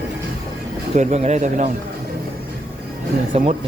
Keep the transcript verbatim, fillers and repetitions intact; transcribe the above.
เปิดเบิ่งก็ได้จ้ะพี่น้อง นี่สมุด